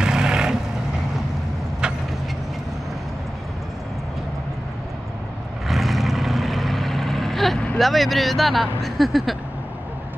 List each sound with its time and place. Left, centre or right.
0.0 s vehicle: centre
5.7 s vehicle: centre
7.8 s speech: centre